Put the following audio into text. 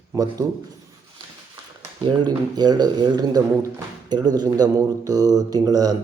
ಮತ್ತು 2ರಿಂದ 3 ತಿಂಗಳ.